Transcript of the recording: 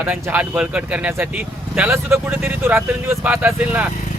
दादांचे हात बळकट करण्यासाठी त्याला सुद्धा कुठेतरी तो रात्रंदिवस पाहत असेल ना.